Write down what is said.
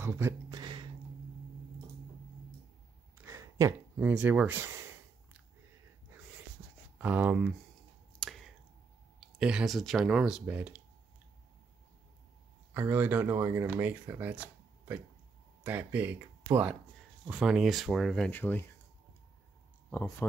But yeah, you can say worse. It has a ginormous bed. I really don't know what I'm gonna make that that's like that big, but I'll find a use for it eventually. I'll find.